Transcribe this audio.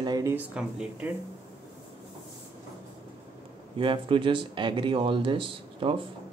ID is completed. You have to just agree all this stuff.